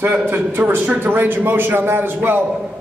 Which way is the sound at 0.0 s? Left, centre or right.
Right.